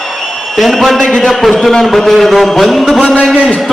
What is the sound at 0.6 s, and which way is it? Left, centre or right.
Speech, centre.